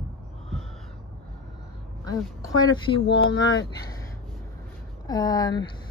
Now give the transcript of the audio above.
I have quite a few walnut.